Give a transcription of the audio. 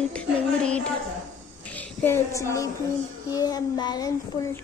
Read है chilli भी। ये है मैरन पुल।